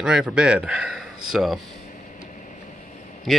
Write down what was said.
Getting ready for bed. So, yeah.